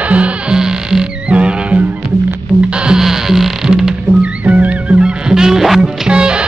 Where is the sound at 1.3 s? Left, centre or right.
Right; by 3.9 s centre.